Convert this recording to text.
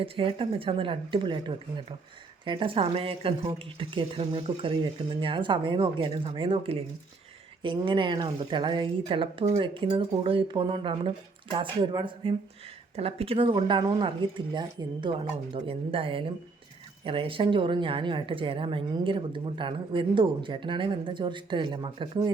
ചേട്ടൻ വെച്ചാൽ നല്ല അടിപൊളിയായിട്ട് വെക്കും കേട്ടോ. ചേട്ടൻ സമയമൊക്കെ നോക്കിയിട്ടൊക്കെ തെർമൽ കുക്കറി വെക്കുന്നത്. ഞാൻ സമയം നോക്കിയാലും സമയം നോക്കിയില്ലെങ്കിൽ എങ്ങനെയാണോ എന്തോ ഈ തിളപ്പ് വെക്കുന്നത് കൂടുതൽ പോകുന്നതുകൊണ്ടാണ്, നമ്മൾ ഗ്യാസിൽ ഒരുപാട് സമയം തിളപ്പിക്കുന്നത് കൊണ്ടാണോ എന്ന് അറിയത്തില്ല, എന്തുവാണോ എന്തോ. എന്തായാലും റേഷൻ ചോറും ഞാനുമായിട്ട് ചേരാൻ ഭയങ്കര ബുദ്ധിമുട്ടാണ്. വെന്ത് പോകും. ചേട്ടനാണെങ്കിൽ വെന്ത ചോറ് ഇഷ്ടമില്ല, മക്കൾക്ക്.